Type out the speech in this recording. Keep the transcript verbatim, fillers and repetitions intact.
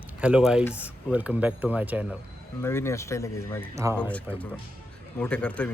Hello guys, welcome back to my channel. Naveen hairstyle आहे guys माझी. बघू हा, हे पाहिजे. शकता तुम्ही. मोठे करतोय.